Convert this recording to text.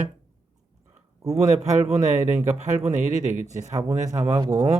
9분의 8분의 1이니까 8분의 1이 되겠지. 4분의 3하고.